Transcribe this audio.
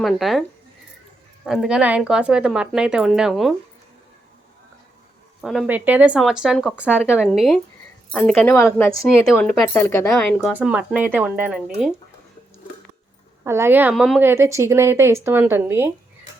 అంట. అందుకని ఆయన కోసం అయితే మటన్ అయితే వండాము. మనం పెట్టేదే సంవత్సరానికి ఒకసారి కదండి, అందుకని వాళ్ళకి నచ్చినవి అయితే వండి పెట్టాలి కదా. ఆయన కోసం మటన్ అయితే వండానండి. అలాగే అమ్మమ్మకి అయితే చికెన్ అయితే ఇష్టం అంటండి.